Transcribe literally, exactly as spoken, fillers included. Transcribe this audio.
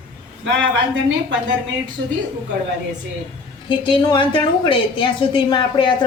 બા આંધણને પંદર મિનિટ સુધી ઉકળવા દેશે. ખીચીનું આંધણ ઉકળે ત્યાં સુધીમાં આપણે આ.